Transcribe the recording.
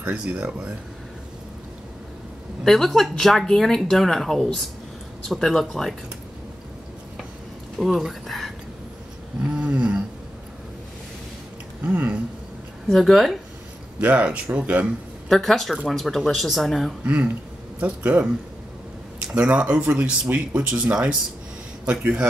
Crazy that way. They look like gigantic donut holes. That's what they look like. Ooh, look at that. Is it good? Yeah, it's real good. Their custard ones were delicious, I know. That's good. They're not overly sweet, which is nice. Like you have.